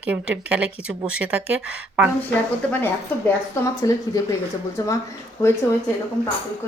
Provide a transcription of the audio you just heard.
Game টেম খেলে, কিছু বসে থাকে। আমি শেয়ার করতে পারি, এত ব্যস্ত, আমার ছেলের খিদে পেয়ে গেছে, বলছে মা হয়েছে হয়েছে, এরকম তাড়াতাড়ি করে।